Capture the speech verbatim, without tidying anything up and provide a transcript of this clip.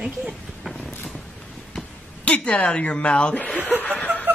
Get that out of your mouth.